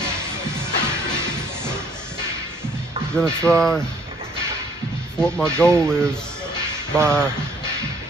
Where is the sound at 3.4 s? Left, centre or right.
Centre.